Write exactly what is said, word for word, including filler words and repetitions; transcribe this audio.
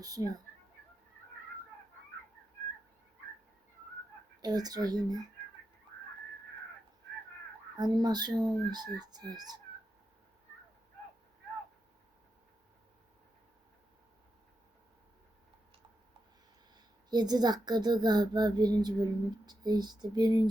Ya. Evet, rehine. Animasyon olması ihtiyaç. yedi dakikada galiba birinci bölümü bitti. İşte birinci.